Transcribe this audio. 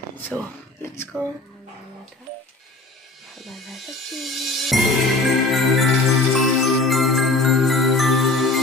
So let's go. Bye bye.